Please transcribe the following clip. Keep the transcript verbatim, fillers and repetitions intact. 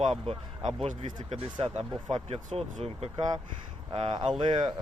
ФАБ або ж двісті п'ятдесят, або ФАБ п'ятсот з У М П К. А, Але